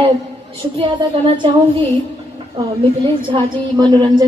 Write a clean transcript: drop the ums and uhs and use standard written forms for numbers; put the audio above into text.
शुक्रिया अदा करना चाहूँगी मिथिलेश झा जी, मनोरंजन।